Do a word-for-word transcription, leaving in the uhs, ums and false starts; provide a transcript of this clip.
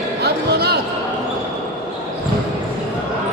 Abre, Nonato.